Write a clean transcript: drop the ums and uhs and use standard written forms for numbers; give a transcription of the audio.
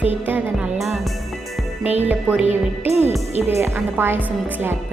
சேர்த்து அதை நல்லா நெய்யில் பொரிய விட்டு இது அந்த பாயசம் மிக்ஸில் ஆட்.